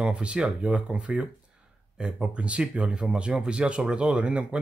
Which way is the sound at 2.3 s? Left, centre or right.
Right.